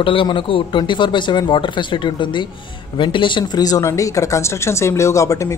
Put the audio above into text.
టోటల్గా మనకు 24/7 water facility ఉంటుంది. Ventilation free zone అండి. ఇక్కడ కన్స్ట్రక్షన్స్ ఏం లేవు కాబట్టి మీకు.